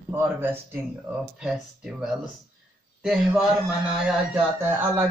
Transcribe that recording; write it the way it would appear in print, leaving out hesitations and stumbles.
Harvesting festivals त्यौहार मनाया जाता है। अलग।